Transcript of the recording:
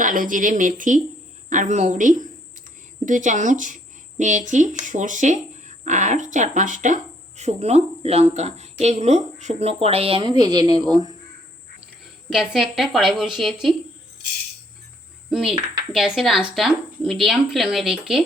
কালো জিরে, মেথি আর মৌরি। 2 চামচ নিয়েছি সর্ষে আর 4-5টা শুকনো লঙ্কা। এগুলো শুকনো কড়াইয়ে আমি ভেজে নেব। গ্যাসে একটা কড়াই বসিয়েছি। গ্যাসের আঁচটা মিডিয়াম ফ্লেমে রেখে।